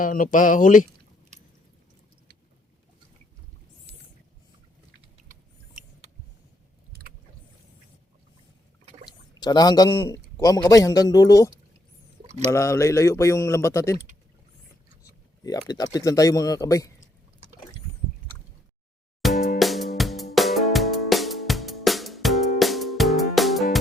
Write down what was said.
Ano pa huli. Sana hanggang kuha mga kabay, hanggang dulo oh. Malayo-layo pa yung lambat natin. I-update-update lang tayo mga kabay.